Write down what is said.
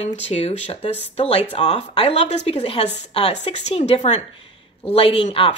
To shut the lights off. I love this because it has 16 different lighting options.